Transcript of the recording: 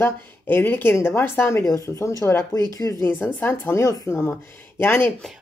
Evlilik evinde var, sen biliyorsun. Sonuç olarak bu iki yüzlü insanı sen tanıyorsun ama. Yani.